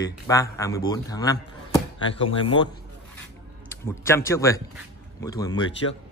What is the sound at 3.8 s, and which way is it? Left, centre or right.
Speech, centre.